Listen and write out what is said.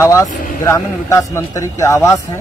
आवास ग्रामीण विकास मंत्री के आवास हैं।